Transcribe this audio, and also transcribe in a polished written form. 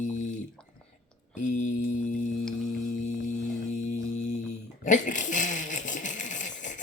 E.